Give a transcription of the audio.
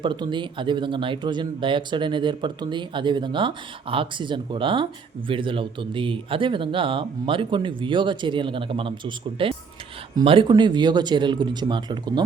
ఏర్పడుతుంది. అదేవిధంగా nitrogen dioxide అనేది ఏర్పడుతుంది. అదేవిధంగా ఆక్సిజన్ కూడా విడుదలవుతుంది. అదేవిధంగా మరికొన్ని వియోగ చర్యలు కనుక మనం చూసుకుంటే మరికొన్ని వియోగ చర్యల గురించి మాట్లాడుకుందాం.